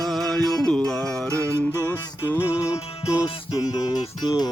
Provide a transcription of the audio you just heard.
Yolların dostum, dostum, dostum.